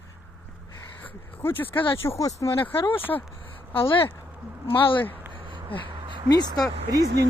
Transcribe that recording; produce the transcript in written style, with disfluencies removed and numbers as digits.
Хочу сказати, що хост у мене хороша, але мали місто різні.